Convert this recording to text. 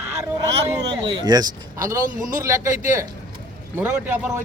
ಎಷ್ಟು? ಅಂದ್ರ ಒಂದ್ 300 ಲೆಕ್ಕ ಐತಿ. 100 ಬಟ್ಟಿ ವ್ಯಾಪಾರ.